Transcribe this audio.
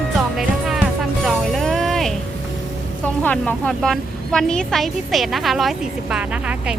จองเลยนะคะสั่งจองไว้เลย ทรงหอนหมองหอนบอลวันนี้ไซส์พิเศษนะคะ140 บาทนะคะ ไก่